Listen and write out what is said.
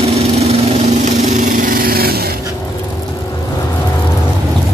(no speech)